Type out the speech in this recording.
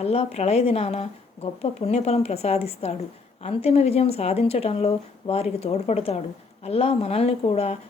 అల్లాహ్ ప్రళయ దినాన గొప్ప పుణ్యఫలం ప్రసాదిస్తాడు. అంతిమ విజయం సాధించటంలో వారికి తోడ్పడతాడు. అల్లాహ్ మనల్ని కూడా.